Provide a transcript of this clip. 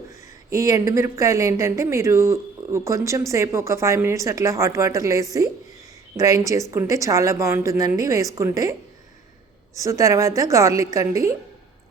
ఈ ఎండుమిరపకాయలు ఏంటంటే మీరు కొంచెం సేపు ఒక 5 మినిట్స్ అట్లా హాట్ వాటర్లో వేసి గ్రైండ్ చేసుకుంటే చాలా బాగుంటుందండి వేసుకుంటే. సో తర్వాత గార్లిక్ అండి.